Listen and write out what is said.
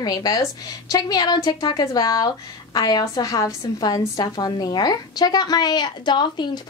Rainbows. Check me out on TikTok as well. I also have some fun stuff on there. Check out my doll-themed